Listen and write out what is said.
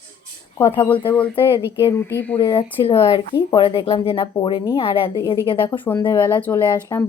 কথা বলতে বলতে এদিকে রুটি পুড়ে যাচ্ছিলো আর কি, পরে দেখলাম যে না পড়েনি। আর এদিকে দেখো সন্ধেবেলা চলে আসলাম।